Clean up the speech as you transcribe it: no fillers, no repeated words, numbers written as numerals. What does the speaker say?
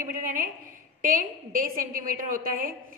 यानी 10 day centimetre होता है।